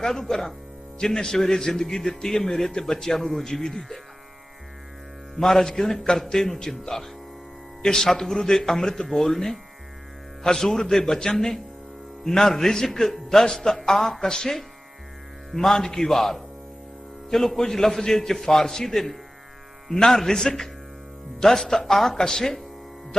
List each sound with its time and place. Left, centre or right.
0.0 s a man's voice: centre
5.4 s a man's voice: centre
5.6 s a man's voice: centre